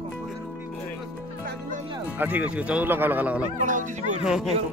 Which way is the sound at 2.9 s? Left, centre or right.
Right.